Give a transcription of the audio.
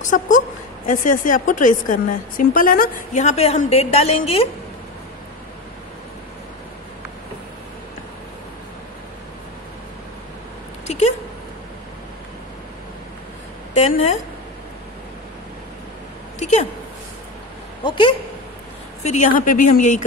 सबको ऐसे ऐसे आपको ट्रेस करना है, सिंपल है ना। यहाँ पे हम डेट डालेंगे, ठीक है, 10 है, ठीक है, ओके। फिर यहाँ पे भी हम यही।